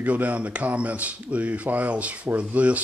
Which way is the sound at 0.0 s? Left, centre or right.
Right.